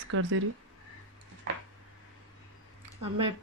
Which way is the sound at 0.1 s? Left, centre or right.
Right.